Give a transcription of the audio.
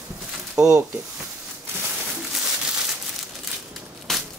ওকে।